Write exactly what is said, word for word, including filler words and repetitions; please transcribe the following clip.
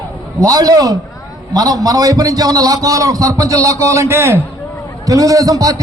వాళ్ళు మనం మన వైపు నుంచి ఏమన్నా లాక్కోవాలి, ఒక సర్పంచ్ లాక్కోవాలంటే తెలుగుదేశం పార్టీ.